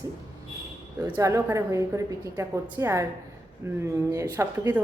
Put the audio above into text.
তো চলো ওখানে হই হই করে পিকনিকটা করছি। আর সবটুকুই।